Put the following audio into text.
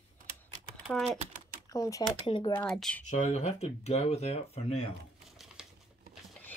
Alright, go and check in the garage. So you'll have to go without for now.